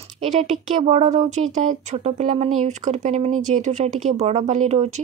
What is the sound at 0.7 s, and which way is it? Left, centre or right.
Speech, right.